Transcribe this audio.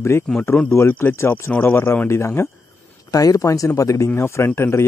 Break மற்றும் twelve clutch ஆப்ஷனோட வர்ற வண்டி தாங்க. டயர் பாயிண்ட்ஸ்னு பார்த்துக்கிட்டிங்கன்னா ஃப்ரண்ட் அண்ட்.